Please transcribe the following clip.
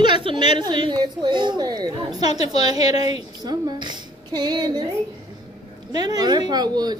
You got some medicine? At 12:30. Something for a headache? Somebody. Candy. That ain't me. That probably was.